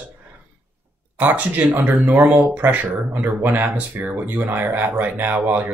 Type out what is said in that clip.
Oxygen under normal pressure, under one atmosphere, what you and I are at right now while you're